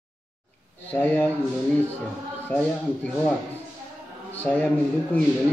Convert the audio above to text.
Saya Indonesia, saya anti hoaks, saya mendukung Indonesia.